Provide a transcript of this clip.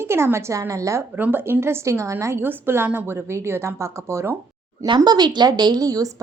இன்றைக்கி நம்ம சேனலில் ரொம்ப இன்ட்ரெஸ்டிங்கான யூஸ்ஃபுல்லான ஒரு வீடியோ தான் பார்க்க போகிறோம். நம்ம வீட்டில் டெய்லி யூஸ்